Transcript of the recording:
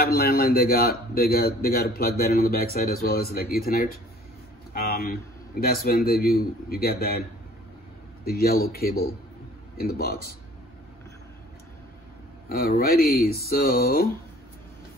Have a landline, they got to plug that in on the backside as well as like Ethernet. That's when you get the yellow cable in the box. Alrighty, so.